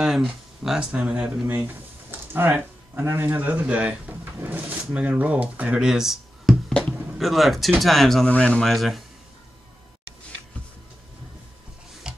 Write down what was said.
Last time it happened to me. Alright, I don't even have the other die. How am I gonna roll? There it is. Good luck. 2 times on the randomizer.